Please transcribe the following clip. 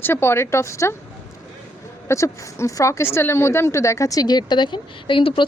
হচ্ছে পরের টপসটা হচ্ছে ফ্রক স্টাইলের মধ্যে, আমি একটু দেখাচ্ছি ঘেরটা দেখেন, এটা কিন্তু।